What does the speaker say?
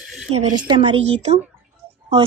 Y a ver este amarillito. Oh,